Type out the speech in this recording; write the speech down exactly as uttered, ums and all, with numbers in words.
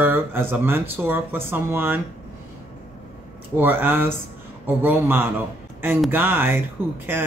As a mentor for someone or as a role model and guide who can.